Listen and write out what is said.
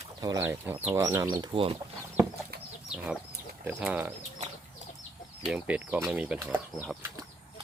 เท่าไหร่นะครับเพราะว่าน้ำมันท่วม นะครับ แต่ถ้า เลี้ยงเป็ดก็ไม่มีปัญหานะครับ